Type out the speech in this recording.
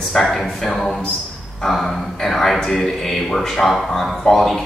Inspecting films, and I did a workshop on quality.